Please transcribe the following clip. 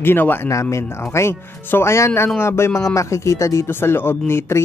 Ginawa namin. Okay? So ayan, ano nga ba yung mga makikita dito sa loob ni